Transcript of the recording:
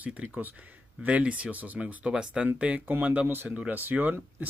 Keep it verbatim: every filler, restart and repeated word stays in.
Cítricos deliciosos, me gustó bastante. ¿Cómo andamos en duración?